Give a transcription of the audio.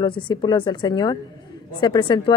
Los discípulos del Señor, se presentó.